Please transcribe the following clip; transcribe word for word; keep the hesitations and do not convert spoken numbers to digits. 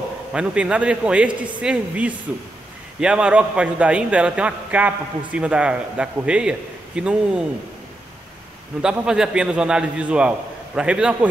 Mas não tem nada a ver com este serviço. E a Amarok, para ajudar ainda, ela tem uma capa por cima da, da correia que não, não dá para fazer apenas uma análise visual. Para revisar uma correia.